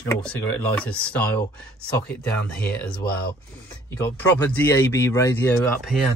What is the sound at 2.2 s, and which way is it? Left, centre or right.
Speech, centre.